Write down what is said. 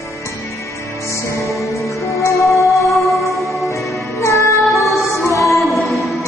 Sianko na posłanie.